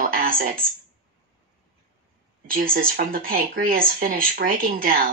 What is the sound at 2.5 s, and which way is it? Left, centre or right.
Speech, right.